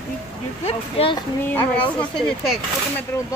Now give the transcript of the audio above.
You good? Just me and my I was gonna send you a text porque me preguntó.